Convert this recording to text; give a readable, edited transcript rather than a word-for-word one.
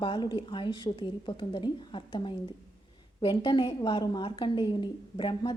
బాలుడి ఆయుష్షు తీరిపోతుందని అర్థమైంది. వెంటనే వారు మార్కండేయుని బ్రహ్మ.